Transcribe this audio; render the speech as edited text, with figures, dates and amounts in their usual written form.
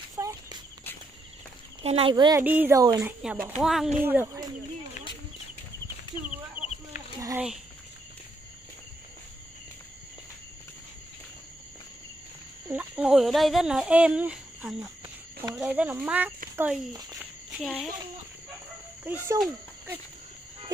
Cái này với là đi rồi này, nhà bỏ hoang đi rồi. Đây. Ngồi ở đây rất là êm. À, ngồi ở đây rất là mát, cây che hết. Cây sung.